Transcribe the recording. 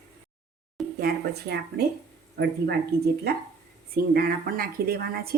ત્યાર પછી આપણે અડધી વાડકી જેટલા સિંગદાણા પણ નાખી દેવાના છે.